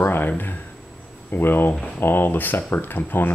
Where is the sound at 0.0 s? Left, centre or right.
Left.